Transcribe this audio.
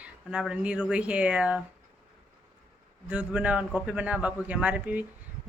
અને આપણે નીરુ ગઈ છે દૂધ બનાવવાનું, કોફી બનાવવા. બાપુ કે મારે પીવી.